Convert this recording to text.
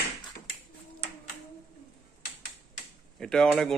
এটা অনেক।